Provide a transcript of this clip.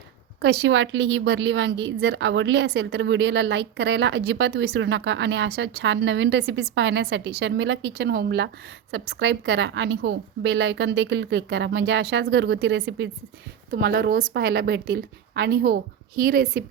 कशी वाटली ही भरली वांगी? जर आवडली असेल तर व्हिडिओला लाईक करायला अजिबात विसरू नका आणि अशा छान नवीन रेसिपीज पाहण्यासाठी शर्मिला किचन होमला सबस्क्राईब करा आणि हो, बेल आयकॉन देखील क्लिक करा, म्हणजे अशाच घरगुती रेसिपीज तुम्हाला रोज पाहायला भेटतील. आणि हो, ही रेसिपी.